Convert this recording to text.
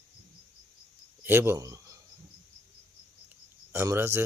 এবং আমরা যে